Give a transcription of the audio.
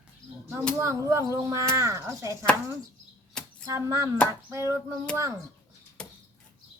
มะม่วงร่วงลงมา เอาใส่ถัง ทำม่ำหมักไปรดมะม่วง